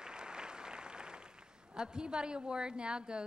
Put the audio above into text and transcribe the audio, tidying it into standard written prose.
A Peabody Award now goes